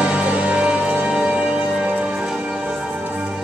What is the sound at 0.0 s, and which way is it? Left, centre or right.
Music, right.